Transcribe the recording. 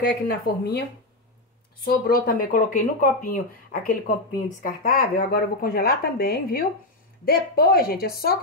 Aqui na forminha. Sobrou também, coloquei no copinho, aquele copinho descartável. Agora eu vou congelar também, viu? Depois, gente, é só